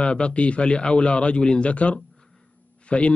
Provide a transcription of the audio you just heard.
بقي فلأولى رجل ذكر. فإن.